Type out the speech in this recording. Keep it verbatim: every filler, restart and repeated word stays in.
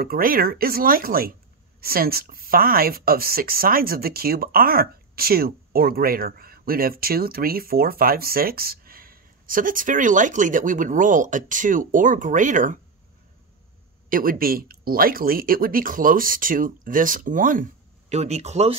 Greater is likely, since five of six sides of the cube are two or greater. We'd have two, three, four, five, six. So that's very likely that we would roll a two or greater. It would be likely it would be close to this one. It would be close.